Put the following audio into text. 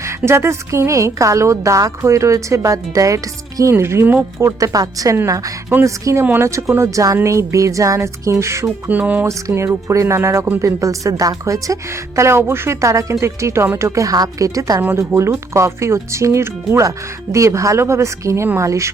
যাদের স্কিনে কালো দাগ হয়ে রয়েছে বা dead skin remove করতে পারছেন না এবং স্কিনে মনে হচ্ছে কোনো জান নেই, বেজান স্কিন, শুকনো, স্কিনের উপরে নানা রকম পিম্পলসের দাগ হয়েছে, তাহলে অবশ্যই তারা কিন্তু একটি টমেটোকে হাফ কেটে তার মধ্যে হলুদ, কফি ও চিনির গুঁড়া দিয়ে ভালোভাবে স্কিনে মালিশ।